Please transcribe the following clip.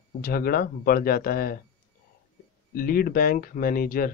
झगड़ा बढ़ जाता है। Lead bank manager.